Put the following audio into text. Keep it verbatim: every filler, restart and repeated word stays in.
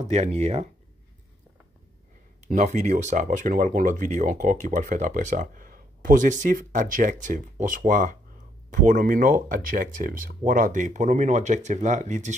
Dènye a nan videyo sa, paske nou pral gon lòt videyo ankò ki pral fèt apre sa. Possessive adjective, oswa pronominal adjectives. What are they? Pronominal adjective la, li.